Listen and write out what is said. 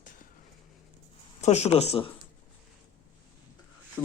Ta şurası.